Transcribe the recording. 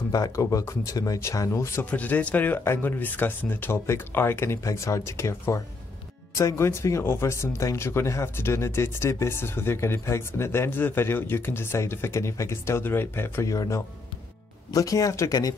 Back or welcome to my channel. So for today's video I'm going to be discussing the topic, are guinea pigs hard to care for? So I'm going to be going over some things you're going to have to do on a day-to-day basis with your guinea pigs, and at the end of the video you can decide if a guinea pig is still the right pet for you or not. Looking after guinea